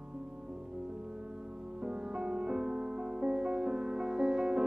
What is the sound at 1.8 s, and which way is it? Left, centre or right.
Music, right.